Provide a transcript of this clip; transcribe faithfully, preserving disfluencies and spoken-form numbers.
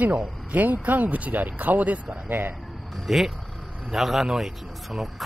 の玄関口であり顔ですからね。で、長野駅のその